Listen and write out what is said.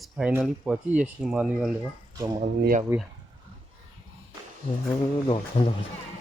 Finally પહોંચી જશે માનવી લેવા. તો માનવી આવી દોડતો દોડતો.